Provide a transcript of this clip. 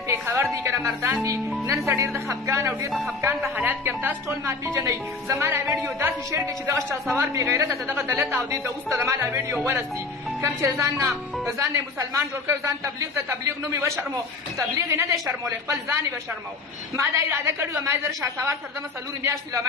پېښور دي که مردان دي. نن زه ډېر د خفګان او ډېر په خفګان په حالات کې یم. تاسو ټول ما پېژنئ. زما دا ویډیو داسې share کړئ چې دغه شهسوار بې غیرته ته، دغه دلته او دې دوست ته زما دا ویډیو ورسي، کوم چې ځان نه مسلمان جوړ کړ، ځان تبلیغ ته تبلیغ نوم یې وشرمو. تبلیغ یې نه دی شرمولی، خپل ځان یې وشرمو. ما دا اراده کړې وه، ما یې زه شهسوار سره ځمه 4 میاشتې.